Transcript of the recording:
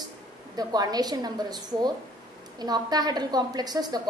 the coordination number is 4. In octahedral complexes, the